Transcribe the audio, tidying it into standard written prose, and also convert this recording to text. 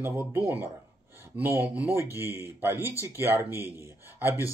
Донора. Но многие политики Армении обязательно.